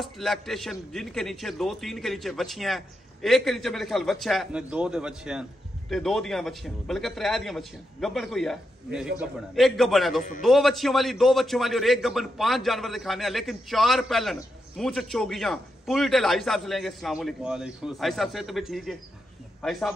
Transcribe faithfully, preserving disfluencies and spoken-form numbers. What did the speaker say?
First lactation, जिनके नीचे दो तीन के नीचे बच्चियां हैं, एक के नीचे मेरे ख्याल बच्चा है। नहीं, दो दे बच्चे हैं। ते दो दियां बच्चियां, बल्कि त्रै दियां बच्चियां। गब्बन कोई है? नहीं, गब्बन है। एक गब्बन है दोस्तों। दो बच्चियों वाली, दो बच्चों वाली और एक गब्बन, पांच जानवर दिखाने हैं, लेकिन चार पहलन, मुंह च चोगियां। पूरी डिटेल हाजी साहब से लेंगे। अस्सलाम वालेकुम। वालेकुम। हाजी साहब, सेहत भी ठीक है? हाजी साहब।